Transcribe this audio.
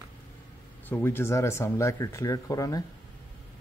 So we just added some lacquer clear coat on it.